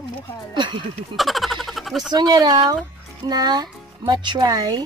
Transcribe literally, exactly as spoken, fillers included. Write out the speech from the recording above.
Buhala. Gusto niya raw na matry.